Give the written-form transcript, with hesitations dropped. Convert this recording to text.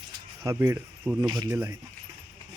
हा बेड पूर्ण भरलेला आहे.